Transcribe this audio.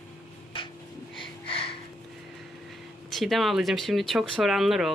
Çiğdem ablacığım, şimdi çok soranlar oldu.